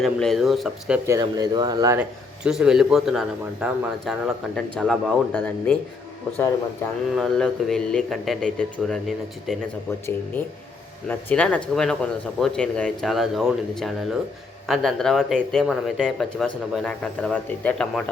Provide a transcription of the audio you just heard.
చేయడం లేదు, సబ్స్క్రైబ్ చేయడం లేదు, అలానే చూసి వెళ్ళిపోతున్నారు అనమాట. మన ఛానల్లో కంటెంట్ చాలా బాగుంటుందండి. ఒకసారి మన ఛానల్లోకి వెళ్ళి కంటెంట్ అయితే చూడండి, నచ్చితేనే సపోర్ట్ చేయండి, నచ్చినా నచ్చకపోయినా కొంచెం సపోర్ట్ చేయండి guys. చాలా బాగుంటుంది ఛానల్. దాని తర్వాత అయితే మనమైతే పచ్చివాసన పోయినాక తర్వాత అయితే టమాటా.